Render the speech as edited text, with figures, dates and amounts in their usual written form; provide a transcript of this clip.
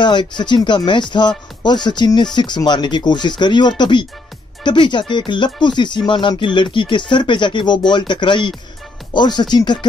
एक सचिन का मैच था और सचिन ने सिक्स मारने की कोशिश करी और तभी तभी जाके एक लप्पू सी सीमा नाम की लड़की के सर पे जाके वो बॉल टकराई और सचिन का।